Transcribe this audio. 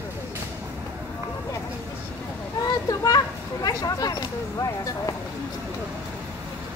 走吧，来上饭。